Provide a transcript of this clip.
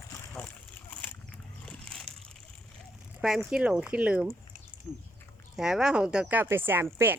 ความขี้หลงขี้ลืม แต่ว่าของตั๋วเก่าเป๋น 38